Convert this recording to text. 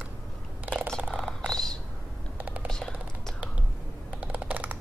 Le dimanche, bientôt.